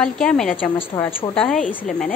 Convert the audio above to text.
किया। मेरा चम्मच थोड़ा छोटा है इसलिए मैंने।